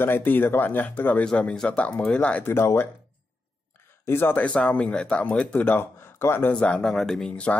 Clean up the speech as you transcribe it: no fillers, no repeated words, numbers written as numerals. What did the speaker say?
Dân IT rồi các bạn nha. Tức là bây giờ mình sẽ tạo mới lại từ đầu ấy. Lý do tại sao mình lại tạo mới từ đầu? Các bạn đơn giản rằng là để mình xóa.